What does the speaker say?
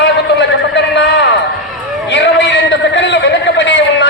సాగుతున్న జత కన్నా 22 సెకండ్లు వెనుకబడి ఉన్న.